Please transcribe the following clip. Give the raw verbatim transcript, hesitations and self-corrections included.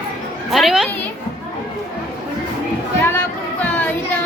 अरे वा. याला आपण प- इथं.